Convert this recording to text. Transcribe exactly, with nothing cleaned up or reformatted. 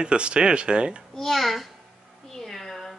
The stairs, hey? Yeah. Yeah.